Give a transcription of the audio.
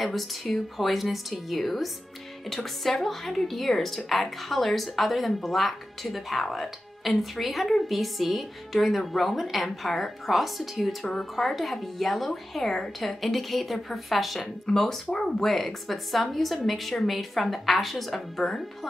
It was too poisonous to use. It took several hundred years to add colors other than black to the palette. In 300 BC, during the Roman Empire, prostitutes were required to have yellow hair to indicate their profession. Most wore wigs, but some used a mixture made from the ashes of burned